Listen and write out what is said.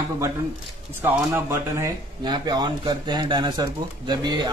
पे बटन, इसका on off button है, यहाँ पे ऑन करते हैं डायनासोर को, जब ये।